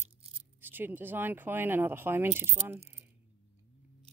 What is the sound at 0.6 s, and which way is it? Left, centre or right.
Speech, centre.